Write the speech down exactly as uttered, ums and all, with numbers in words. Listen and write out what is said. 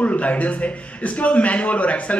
Full guidance है। इसके बाद मैनुअल और एक्सेल।